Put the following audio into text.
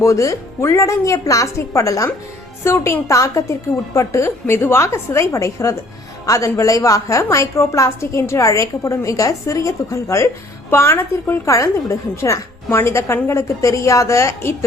போது உள்ளடங்கிய பிளாஸ்டிக் படலம் சூட்டின் தாக்கத்திற்கு உட்பட்டு மெதுவாக சிதைவடைகிறது. அதன் விளைவாக மைக்ரோ பிளாஸ்டிக் என்று அழைக்கப்படும் மிக சிறிய துகள்கள் பானத்திற்குள் கலந்து விடுகின்றன. மனித கண்களுக்கு தெரியாத.